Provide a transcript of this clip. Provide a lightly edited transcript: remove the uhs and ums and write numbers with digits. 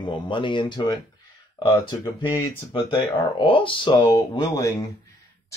More money into it to compete, but they are also willing.